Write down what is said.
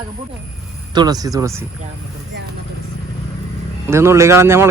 തുളസി തുളസി. ഇത് നുള്ളി കളഞ്ഞ.